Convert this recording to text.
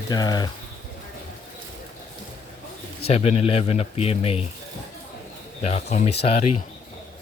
The 7-Eleven of PMA, the commissary.